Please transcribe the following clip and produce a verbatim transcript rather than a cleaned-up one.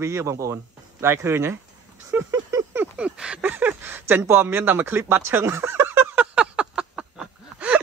បងប្អូនដែលឃើញហ៎ ចេញព័ត៌មានតែមួយឃ្លីបបាត់ឈឹង។